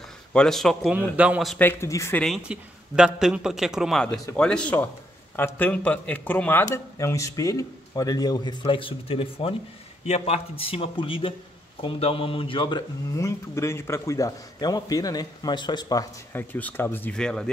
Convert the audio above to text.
Olha só como dá um aspecto diferente da tampa que é cromada. Olha só, a tampa é cromada, é um espelho. Olha ali é o reflexo do telefone. E a parte de cima polida, como dá uma mão de obra muito grande para cuidar. É uma pena, né? Mas faz parte. Aqui os cabos de vela dela.